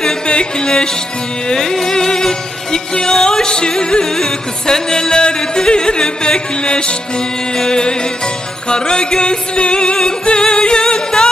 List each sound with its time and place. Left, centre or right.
0.0 s music: left